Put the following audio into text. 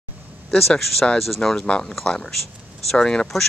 This exercise is known as mountain climbers. Starting in a push